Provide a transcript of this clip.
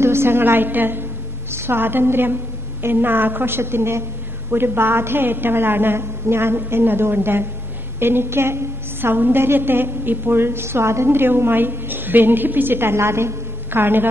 ദിവസങ്ങളായിട്ട് സ്വാതന്ത്ര്യം എന്ന ആഘോഷത്തിന്റെ ഒരു ബാധയേറ്റവളാണ് ഞാൻ എന്നതുകൊണ്ട് എനിക്ക് സൗന്ദര്യത്തെ ഇപ്പോൾ സ്വാതന്ത്ര്യവുമായി ബന്ധിപ്പിച്ചിട്ടല്ലാതെ കാണുക.